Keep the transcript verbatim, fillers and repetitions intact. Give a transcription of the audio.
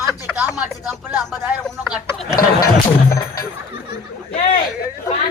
காஞ்சி காமாட்சி கம்பெனில ஐம்பதாயிரம் இன்னும் கட்டணும். ஏய்.